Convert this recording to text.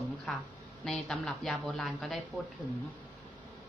ค่ะ ในตำรับยาโบราณก็ได้พูดถึง